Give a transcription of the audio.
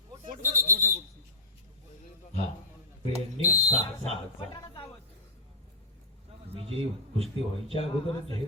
हा, यांनी 6-6 हजार. मी जे कुस्ती व्हायच्या अगोदरच हे.